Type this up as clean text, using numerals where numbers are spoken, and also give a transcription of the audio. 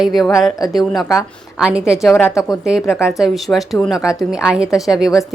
व्यवहार देऊ नका आणि त्याच्यावर आता कोणत्याही प्रकारचा विश्वास ठेवू नका. तुम्ही आहे तशा व्यवस्थित.